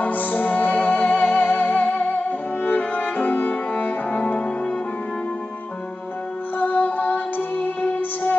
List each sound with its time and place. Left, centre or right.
0.0 s music: left
6.6 s music: left